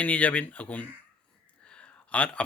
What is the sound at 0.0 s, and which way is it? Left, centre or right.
Speech, left.